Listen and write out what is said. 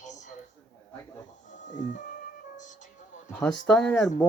Hastaneler.